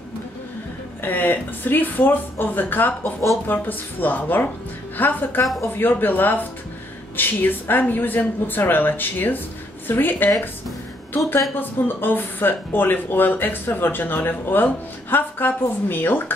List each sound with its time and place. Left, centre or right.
1.0 s speech: left
11.6 s speech: left